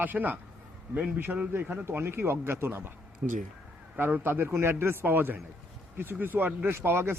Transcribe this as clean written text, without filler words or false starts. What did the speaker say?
আসে না। মেন বিষয় হলো যে এখানে তো অনেকেই অজ্ঞাতনামা, জি। কারণ তাদের কোনো অ্যাড্রেস পাওয়া যায় না। কিছু কিছু অ্যাড্রেস পাওয়া গেছে।